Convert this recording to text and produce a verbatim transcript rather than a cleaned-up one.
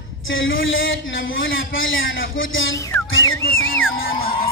Chelule, namuona pale anakuja. Karibu sana mama.